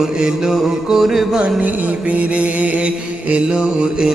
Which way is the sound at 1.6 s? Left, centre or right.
Right.